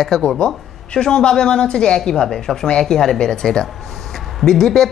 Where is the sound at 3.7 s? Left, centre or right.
Centre.